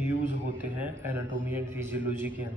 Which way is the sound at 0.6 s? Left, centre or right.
Centre.